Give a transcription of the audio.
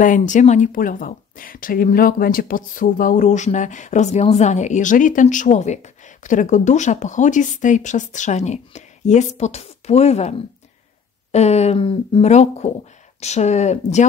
Będzie manipulował. Czyli mrok będzie podsuwał różne rozwiązania. Jeżeli ten człowiek, którego dusza pochodzi z tej przestrzeni, jest pod wpływem mroku, czy działa